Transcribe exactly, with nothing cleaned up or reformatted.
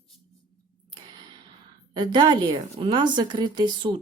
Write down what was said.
Далі у нас закритий суд.